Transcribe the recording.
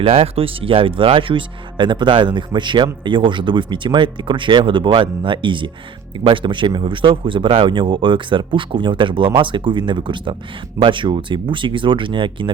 Стріляє хтось, я відворачуюсь, нападаю на них мечем, його вже добив мій тімейт, і, коротше, я його добиваю на easy. Як бачите, мечем його відштовхую, забираю у нього OXR пушку, в нього теж була маска, яку він не використав. Бачу цей бусик відродження, який.